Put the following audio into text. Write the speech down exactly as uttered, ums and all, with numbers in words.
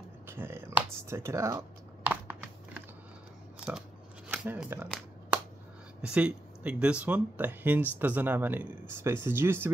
Okay, let's take it out. So, okay, we're gonna, you see, like this one, the hinge doesn't have any space. It used to be.